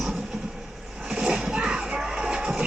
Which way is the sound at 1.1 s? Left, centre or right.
Centre.